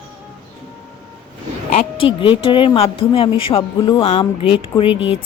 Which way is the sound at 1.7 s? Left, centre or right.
Left.